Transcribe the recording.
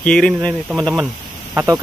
Kiri nih teman-teman, atau.